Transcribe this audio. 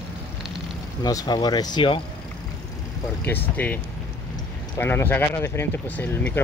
Nos favoreció porque cuando nos agarra de frente, pues el micrófono.